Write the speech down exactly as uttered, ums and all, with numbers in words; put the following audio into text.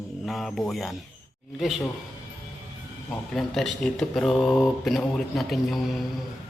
Nabuo yan. Guys, oh. Okay lang tiles dito pero pinaulit natin yung.